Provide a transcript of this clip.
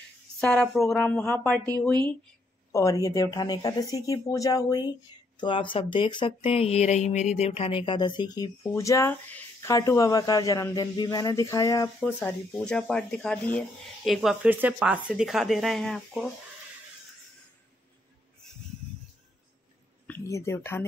सारा प्रोग्राम वहाँ पार्टी हुई और ये देवउठान एकादशी की पूजा हुई। तो आप सब देख सकते हैं, ये रही मेरी देवउठान एकादशी की पूजा। खाटू बाबा का जन्मदिन भी मैंने दिखाया आपको, सारी पूजा पाठ दिखा दी है। एक बार फिर से पास से दिखा दे रहे हैं आपको। ये देवउठान।